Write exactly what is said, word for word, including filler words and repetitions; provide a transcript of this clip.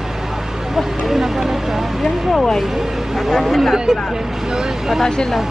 Pataje la.